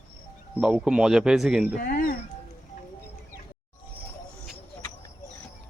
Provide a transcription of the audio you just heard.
বাবু খুব মজা পেয়েছে কিন্তু। হ্যাঁ।